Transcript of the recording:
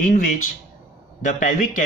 In which the pelvic